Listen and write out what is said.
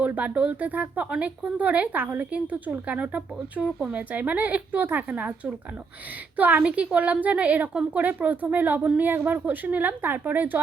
ডলতে থাকবো অনেকক্ষণ ধরে, তাহলে কিন্তু চুলকানোটা প্রচুর কমে যায়, মানে একটুও থাকে না আর চুলকানো। তো আমি কি করলাম যেন, এরকম করে প্রথমে লবণ নিয়ে একবার ঘষে নিলাম, তারপরে জল।